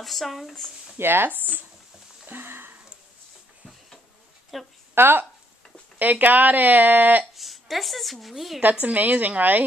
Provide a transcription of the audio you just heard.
Songs? Yes. Yep. Oh, it got it. This is weird. That's amazing, right?